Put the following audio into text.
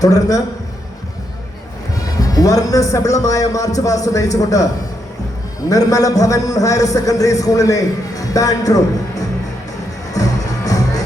തുടർന്ന് വർണ്ണശബളമായ March past നയിച്ചുകൊണ്ട് Nirmala Bhavan higher secondary സ്കൂളിലെ band troupe.